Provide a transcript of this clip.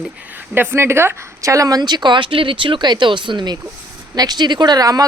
డెఫినెట్గా చాలా మంచి costly rich look అయితే వస్తుంది మీకు. నెక్స్ట్ ఇది కూడా రామా.